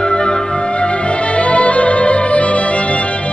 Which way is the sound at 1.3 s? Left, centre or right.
Left.